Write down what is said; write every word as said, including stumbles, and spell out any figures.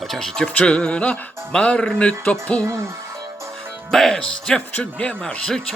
Chociaż dziewczyna marny to pół, bez dziewczyn nie ma życia.